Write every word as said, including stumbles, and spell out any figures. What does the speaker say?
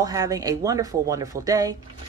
Having a wonderful, wonderful day.